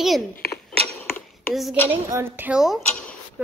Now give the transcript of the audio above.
In. This is getting until.